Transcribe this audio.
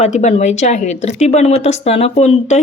चपाती बनवायची आहे. तर ती बनवत असताना कोणतंही